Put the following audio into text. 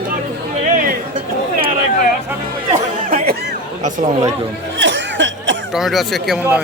আসসালামু আলাইকুম। টমেটো আজকে কেমন দামে?